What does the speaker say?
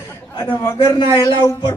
અને વગરના એલા ઉપર.